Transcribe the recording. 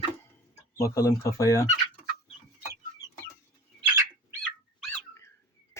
Bakalım kafaya.